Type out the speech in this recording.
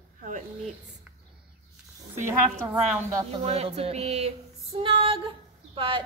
How it meets. So you have to round up a little bit. You want it to be snug, but